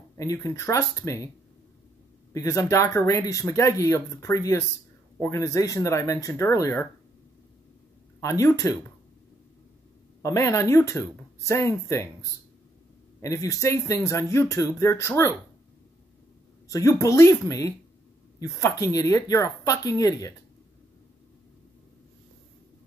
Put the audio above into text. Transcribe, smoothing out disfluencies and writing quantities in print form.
And you can trust me because I'm Dr. Randy Shmegegge of the previous organization that I mentioned earlier on YouTube. A man on YouTube saying things. And if you say things on YouTube, they're true. So you believe me, you fucking idiot. You're a fucking idiot.